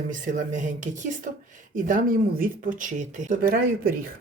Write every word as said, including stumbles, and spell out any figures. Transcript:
Замісила м'ягеньке тісто і дам йому відпочити. Забираю пиріг.